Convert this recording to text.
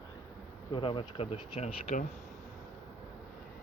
Tu rameczka dość ciężka.